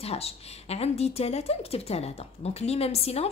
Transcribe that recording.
عندي ثلاثة نكتب ثلاثة. Donc اللي ما مسيناهمش.